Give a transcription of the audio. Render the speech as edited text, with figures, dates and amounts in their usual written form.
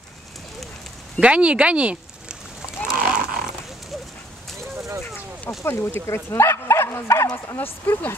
Гони, гони. А в полете красиво. Она ж спрыгнула.